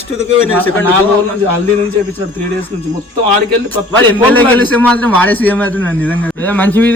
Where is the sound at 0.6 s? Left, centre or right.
Centre.